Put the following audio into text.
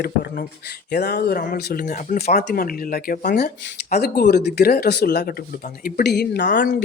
ஏற்படணும், ஏதாவது ஒரு அமல் சொல்லுங்கள் அப்படின்னு ஃபாத்திமா ரலியல்லாஹு கேட்பாங்க. அதுக்கு ஒரு திக்ரை ரசூலுல்லாஹ் கற்றுக் கொடுப்பாங்க. இப்படி 4.